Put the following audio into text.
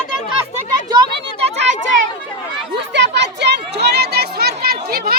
আমাদের কাছ থেকে জমি নিতে চাইছে, বুঝতে পারছেন চোরেদের সরকার কিভাবে।